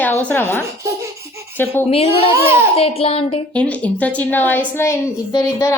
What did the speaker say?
అవసరమా చెప్పు? మీరు కూడా అట్లా చెప్తే ఎట్లా అంటే? ఇంత చిన్న వయసులో ఇద్దరిద్దరు.